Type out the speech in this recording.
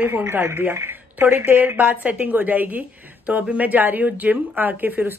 Phone काट दिया, थोड़ी देर बाद सेटिंग हो जाएगी। तो अभी मैं जा रही हूँ जिम, आके फिर।